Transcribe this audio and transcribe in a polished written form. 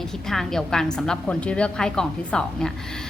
ทิศทางเดียวกันสำหรับคนที่เลือกไพ่กล่องที่2เนี่ย